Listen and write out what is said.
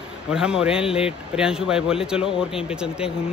और हम हो रहे हैं लेट। प्रियांशु भाई बोले चलो और कहीं पे चलते हैं घूमने।